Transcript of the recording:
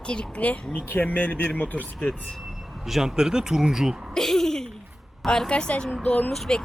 Elektrikli. Mükemmel bir motosiklet. Jantları da turuncu. Arkadaşlar, şimdi dolmuş.